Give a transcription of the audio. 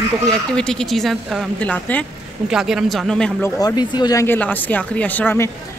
उनको कोई एक्टिविटी की चीज़ें दिलाते हैं, क्योंकि आगे रमज़ानों में हम लोग और बिज़ी हो जाएंगे लास्ट के आखिरी अशरा में।